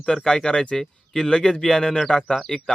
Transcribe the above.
तर काय करायचे की लगेच बियाणं न टाकता एक